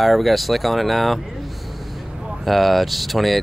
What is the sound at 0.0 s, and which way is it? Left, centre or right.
Speech, centre.